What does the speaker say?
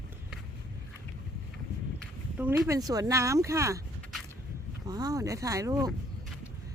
ตรงนี้เป็นสวนน้ำค่ะ ว้าว เดี๋ยวถ่ายรูป